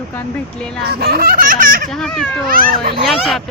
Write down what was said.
दुकान भेटलेलं आहे, तर आम्ही चहा पितो. या चहा.